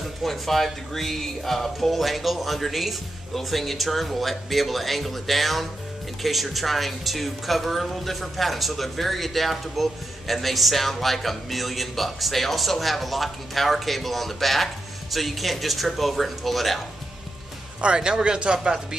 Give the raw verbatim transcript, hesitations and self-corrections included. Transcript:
point five degree uh, pole angle underneath. Little thing you turn will be able to angle it down in case you're trying to cover a little different pattern. So they're very adaptable and they sound like a million bucks. They also have a locking power cable on the back, so you can't just trip over it and pull it out. All right, now we're gonna talk about the B.